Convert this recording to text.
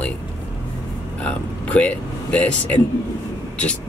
Quit this and just